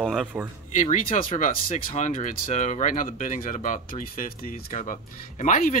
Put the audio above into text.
That for? It retails for about 600. So right now the bidding's at about 350. It's got about. It might even.